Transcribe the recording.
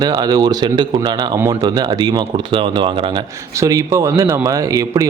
அது ஒரு சென்ட்டுக்கு உண்டான அமௌண்ட் வந்து அதிகமாக கொடுத்து தான் வந்து வாங்குறாங்க. ஸோ இப்போ வந்து நம்ம எப்படி